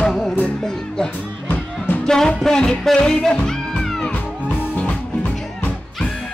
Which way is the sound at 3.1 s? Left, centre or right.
Centre.